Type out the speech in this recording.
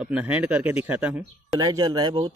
अपना हैंड करके दिखाता हूँ। तो लाइट जल रहा है बहुत।